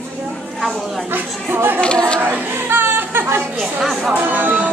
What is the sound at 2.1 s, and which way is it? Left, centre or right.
Chatter, right.